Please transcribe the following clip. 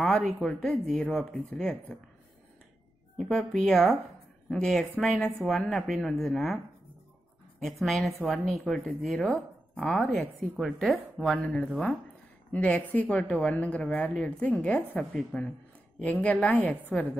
Or equal to 0 அப்படின்னு சொல்லி அர்த்தம். இப்போ பி ஆஃப் இங்கே X minus one அப்படின்னு வந்ததுன்னா x minus 1 equal to 0 or x equal to 1ன்னு எழுதுவோம். இந்த X equal to ஒன்னுங்கிற value எடுத்து இங்கே சப்ஸ்டியூட் பண்ணும். எங்கெல்லாம் எக்ஸ் வருதோ.